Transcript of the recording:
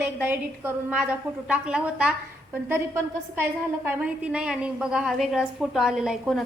एकदा एडिट करून माझा फोटो टाकला होता, पण तरी पण कसं काय झालं काय माहिती नाही. आणि बघा, हा वेगळाच फोटो आलेला आहे कोणा.